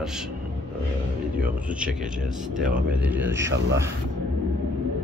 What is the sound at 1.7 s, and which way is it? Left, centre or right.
Speech, centre.